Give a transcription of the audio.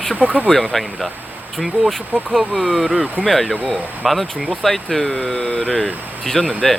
슈퍼커브 영상입니다. 중고 슈퍼커브를 구매하려고 많은 중고 사이트를 뒤졌는데